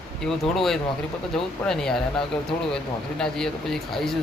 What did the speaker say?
એવું થોડું હોય, નોકરી પર તો જવું જ પડે ને યાર. એના વગર થોડું હોય? નોકરી ના જઈએ તો પછી ખાઈશું.